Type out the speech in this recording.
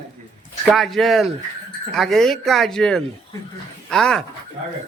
Kajal, अगे Kajal आ.